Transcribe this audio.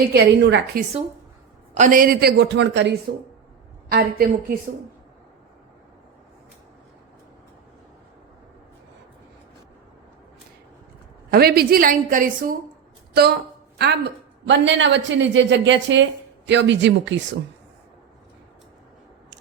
કેરીનું રાખીશું અને એ રીતે ગોઠવણ કરીશું. આ રીતે મૂકીશું. હવે બીજી લાઈન કરીશું તો આ બંનેના વચ્ચેની જે જગ્યા છે તે બીજી મૂકીશું.